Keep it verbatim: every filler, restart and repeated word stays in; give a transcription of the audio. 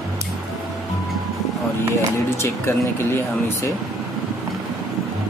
और ये L E D check करने के लिए हम इसे।